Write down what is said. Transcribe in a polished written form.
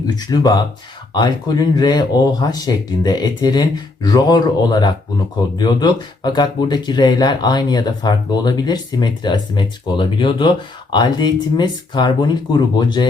Üçlü bağ. Alkolün ROH şeklinde, eterin ROR olarak bunu kodluyorduk. Fakat buradaki R'ler aynı ya da farklı olabilir. Simetri asimetrik olabiliyordu. Aldehitimiz karbonil grubu C.